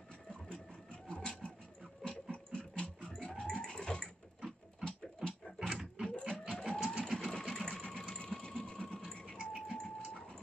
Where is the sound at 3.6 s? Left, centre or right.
Centre.